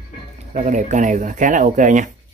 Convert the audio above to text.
Rất là đẹp, cây này khá là ok nha.